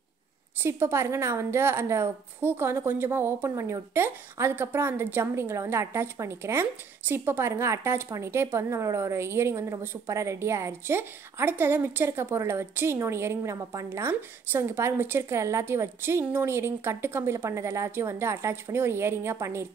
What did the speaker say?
So இப்போ பாருங்கள், நான் வந்து அந்த ஹூக்கை வந்து கொஞ்சமாக ஓப்பன் பண்ணி விட்டு அதுக்கப்புறம் அந்த ஜம்ப் ரிங்கில் வந்து அட்டாச் பண்ணிக்கிறேன். ஸோ இப்போ பாருங்கள், அட்டாச் பண்ணிவிட்டு இப்போ வந்து நம்மளோட ஒரு இயரிங் வந்து ரொம்ப சூப்பராக ரெடி ஆயிடுச்சு. அடுத்தது மிச்சம் இருக்க பொருளை வச்சு இன்னொன்று இயரிங் நம்ம பண்ணலாம். ஸோ இங்கே பாருங்கள், மிச்சம் இருக்க எல்லாத்தையும் வச்சு இன்னொன்று இயரிங் கட்டுக்கம்பியில் பண்ணது எல்லாத்தையும் வந்து அட்டாச் பண்ணி ஒரு இயரிங்காக பண்ணியிருக்கேன்.